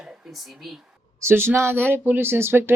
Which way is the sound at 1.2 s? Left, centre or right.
Right.